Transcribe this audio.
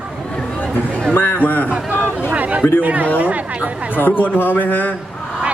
มา มา วิดีโอพร้อม ทุกคนพร้อมไหมฮะ